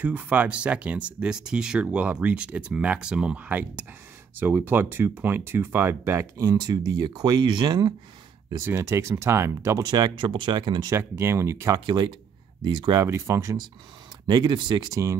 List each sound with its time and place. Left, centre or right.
0.0 s speech: centre; by 6.7 s right
6.7 s speech: right
8.5 s speech: right
9.8 s speech: right
10.9 s speech: right
11.7 s speech: right
13.0 s speech: right
14.2 s speech: right